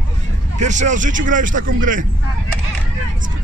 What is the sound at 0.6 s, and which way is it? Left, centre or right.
Speech, right.